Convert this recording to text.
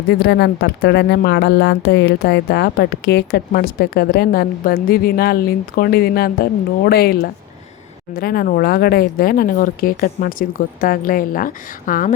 ಕರೆದಿದ್ರೆ ನಾನು ಬರ್ತಡೇನೇ ಮಾಡಲ್ಲ ಅಂತ ಹೇಳ್ತಾ ಇದ್ದ. But cake cut ಮಾಡಿಸ್ಬೇಕಾದ್ರೆ ನಾನು ಬಂದಿದ್ದೀನ, ಅಲ್ಲಿ ನಿಂತ್ಕೊಂಡಿದ್ದೀನ ಅಂತ ನೋಡೇ ಇಲ್ಲ. ಅಂದರೆ ನಾನು ಒಳಗಡೆ ಇದ್ದೆ, ನನಗೆ ಅವ್ರು ಕೇಕ್ ಕಟ್ ಮಾಡಿಸಿದ್ದು ಗೊತ್ತಾಗಲೇ ಇಲ್ಲ. ಆಮೇಲೆ.